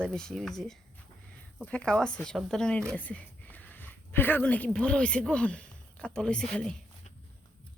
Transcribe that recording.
বেশি ওই যে ও ফেকাও আছে, সব ধরনেরই আছে। ফেকাগুলো কি বড় হয়েছে গহন, কাতল হয়েছে খালি।